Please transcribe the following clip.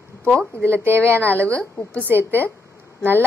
இப்போது இதில் தேவையான அளவு உப்பு சேர்த்து நல்லா